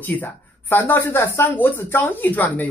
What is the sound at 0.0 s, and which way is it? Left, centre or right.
Speech, left.